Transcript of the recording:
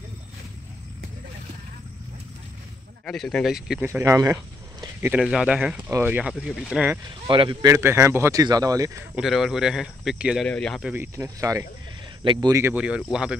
यहाँ देख सकते हैं गाइस कितने सारे आम हैं, इतने ज़्यादा हैं। और यहाँ पे भी अभी इतने हैं और अभी पेड़ पे हैं बहुत ही ज़्यादा वाले उधर और हो रहे हैं, पिक किए जा रहे हैं। और यहाँ पे भी इतने सारे लाइक बोरी के बोरी, और वहाँ पे।